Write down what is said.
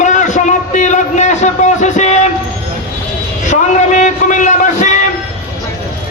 সমাপ্তি লগ্নে এসে পৌঁছেছি। সংগ্রামী কুমিল্লাবাসী।